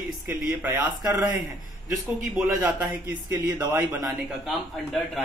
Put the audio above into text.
इसके लिए प्रयास कर रहे हैं, जिसको कि बोला जाता है कि इसके लिए दवाई बनाने का काम अंडर।